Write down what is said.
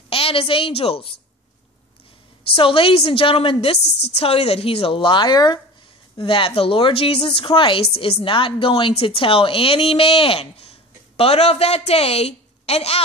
And his angels. So, ladies and gentlemen, this is to tell you that he's a liar, that the Lord Jesus Christ is not going to tell any man but of that day and hour.